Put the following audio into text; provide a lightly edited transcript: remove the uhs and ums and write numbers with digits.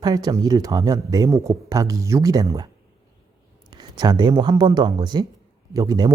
18.2를 더하면 네모 곱하기 6이 되는 거야. 자, 네모 한 번 더 한 거지. 여기 네모.